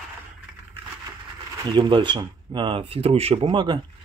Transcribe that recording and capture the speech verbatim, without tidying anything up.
Идем дальше. Фильтрующая бумага.